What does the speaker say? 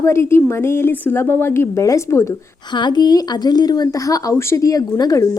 ರೀತಿ ಮನೆಯಲ್ಲಿ ಸುಲಭವಾಗಿ ಬೆಳೆಸ್ಬೋದು, ಹಾಗೆಯೇ ಅದರಲ್ಲಿರುವಂತಹ ಔಷಧೀಯ ಗುಣಗಳು.